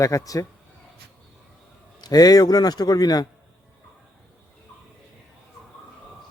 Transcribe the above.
দেখাচ্ছে। এই ওগুলো নষ্ট করবি না।